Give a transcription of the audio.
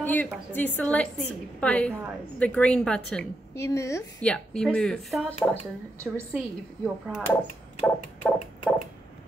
You select by the green button. You move? Yeah, you move. Press the start button to receive your prize.